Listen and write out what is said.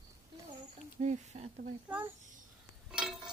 You're welcome. We're at the Mom.